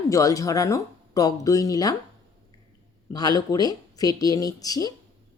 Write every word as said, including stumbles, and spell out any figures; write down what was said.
জল ঝরানো টক দই নিলাম, ভালো করে ফেটিয়ে নিচ্ছি।